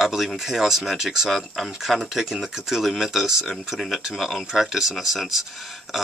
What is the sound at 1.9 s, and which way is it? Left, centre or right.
Speech, centre.